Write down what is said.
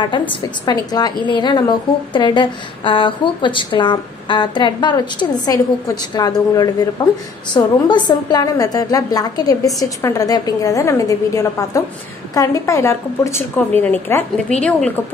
Buttons fix பண்ணிக்கலாம். இல்லைன்னா நம்ம hook thread hook வச்சுக்கலாம், த்ரெட் பார் வச்சுட்டு இந்த சைடு ஹூக் வச்சுக்கலாம், அது உங்களோட விருப்பம். ஸோ ரொம்ப சிம்பிளான மெத்தடில் பிளாக்கெட் எப்படி ஸ்டிச் பண்ணுறது அப்படிங்கிறத நம்ம இந்த வீடியோவில் பார்த்தோம். கண்டிப்பாக எல்லாருக்கும் பிடிச்சிருக்கும் அப்படின்னு நினைக்கிறேன். இந்த வீடியோ உங்களுக்கு